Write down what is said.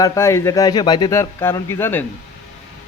এই জায়গায় এসে বাইতে তার কারণ কি জানেন?